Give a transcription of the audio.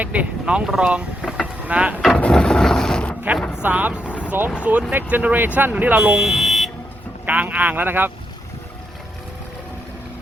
กดิน้องรอง นะ Cat 320 Next Generation วันนี้เราลง กลางอ่างแล้วนะครับ